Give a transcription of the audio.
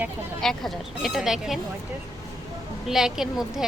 1000। এটা দেখেন ব্ল্যাকের মধ্যে।